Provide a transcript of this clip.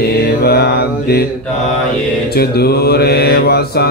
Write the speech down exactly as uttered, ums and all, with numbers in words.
ඒව අද්දිට්ඨායේ ච දූරේ.